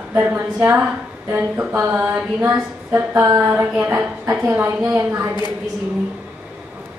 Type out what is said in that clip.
Darmansyah dan Kepala Dinas serta rakyat Aceh lainnya yang hadir di sini.